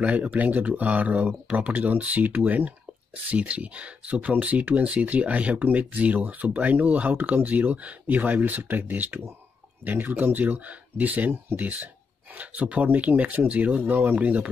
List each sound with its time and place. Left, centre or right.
0.0 s speech: right
11.4 s speech: right
12.4 s speech: right